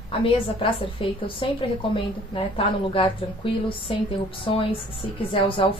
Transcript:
A mesa, para ser feita, eu sempre recomendo, né, tá num lugar tranquilo, sem interrupções. Se quiser usar o